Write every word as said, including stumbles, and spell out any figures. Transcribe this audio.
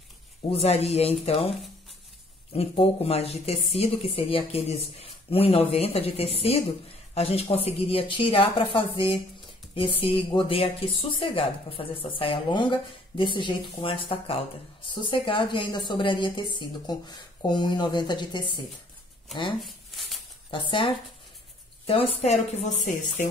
Usaria, então, um pouco mais de tecido, que seria aqueles um e noventa de tecido, a gente conseguiria tirar pra fazer esse godê aqui sossegado, pra fazer essa saia longa, desse jeito com esta cauda. Sossegado e ainda sobraria tecido, com, com um e noventa de tecido, né? Tá certo? Então, espero que vocês tenham